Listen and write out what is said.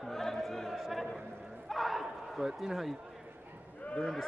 Manzillo, so what do I know, right? But you know how you learn to